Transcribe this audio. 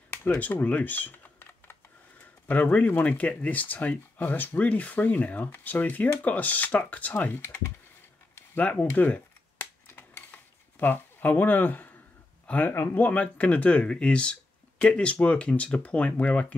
Look, it's all loose. But I really want to get this tape. Oh, that's really free now. So if you have got a stuck tape, that will do it. But I want to, what I'm going to do is get this working to the point where I can